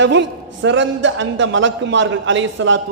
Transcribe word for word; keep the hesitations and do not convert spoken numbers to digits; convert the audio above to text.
சிறந்த அந்த மலக்குமார்கள் அலைஹிஸ்ஸலாத்து.